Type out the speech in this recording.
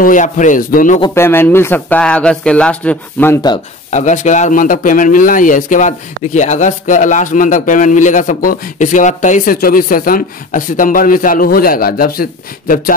हो या फ्रेश, दोनों को पेमेंट मिल सकता है अगस्त के लास्ट मंथ तक। अगस्त के लास्ट मंथ तक पेमेंट मिलना ही है। इसके बाद देखिए अगस्त के लास्ट मंथ तक पेमेंट मिलेगा सबको। इसके बाद 23 से 24 सेशन सितंबर में चालू हो जाएगा। जब